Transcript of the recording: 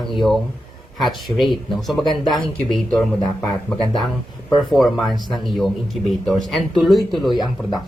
Iyong hatch rate, no? So maganda ang incubator mo dapat, maganda ang performance ng iyong incubators and tuloy-tuloy ang production.